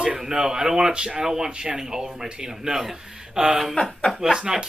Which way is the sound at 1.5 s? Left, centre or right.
Right.